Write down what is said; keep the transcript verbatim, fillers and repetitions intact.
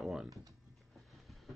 One.